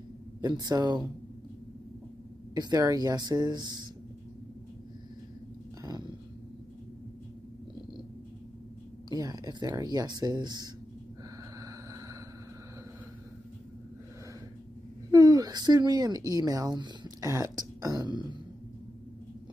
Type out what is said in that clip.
And so if there are yeses, send me an email at